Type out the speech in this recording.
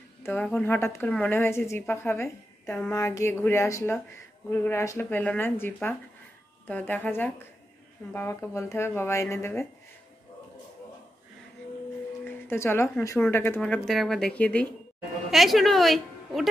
তো এখন হঠাৎ করে মনে হয়েছে জিপা খাবে, তা মা গিয়ে ঘুরে আসলো, ঘুরে ঘুরে আসলো, পেলো না জিপা। তো দেখা যাক, বাবাকে বলতে হবে, বাবা এনে দেবে। তো চলো শুনুটাকে তোমাকে একবার দেখিয়ে দিই। এই শুনুই, উঠে।